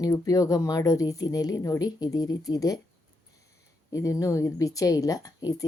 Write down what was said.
ನೀವು ಉಪಯೋಗ ಮಾಡೋ ರೀತಿಯಲ್ಲಿ ನೋಡಿ, ಇದು ಈ ರೀತಿ ಇದೆ. ಇದನ್ನು ಇದು ಬಿಚ್ಚೇ ಇಲ್ಲ. ಈ.